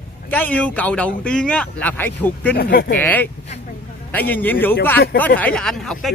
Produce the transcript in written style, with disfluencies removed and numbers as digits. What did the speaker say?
Cái yêu cầu đầu tiên á là phải thuộc kinh thuộc kệ. Tại vì nhiệm vụ của anh có thể là anh học cái.